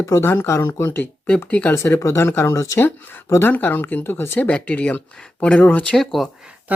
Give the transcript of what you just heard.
প্রধান কারণ কোনটি? পেপটিক আলসারের প্রধান কারণ কিন্তু হচ্ছে ব্যাকটেরিয়া। 15 হচ্ছে ক।